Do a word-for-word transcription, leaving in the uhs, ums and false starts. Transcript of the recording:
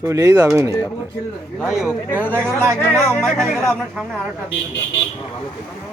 চলেই যাবে নি আপনার। যাই হোক, এটা দেখা লাগবে না, অম্মাই খাই গেল, আপনার সামনে আরেকটা দিয়ে দিলাম।